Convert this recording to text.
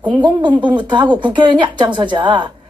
공공분분부터 하고 국회의원이 앞장서자.